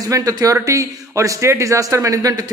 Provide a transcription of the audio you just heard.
Management authority और state disaster management.